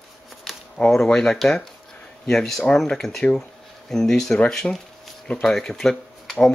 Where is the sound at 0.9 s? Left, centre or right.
Centre.